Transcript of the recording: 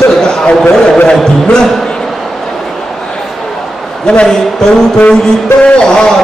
出嚟嘅效果又會係點呢？因為道具越多啊！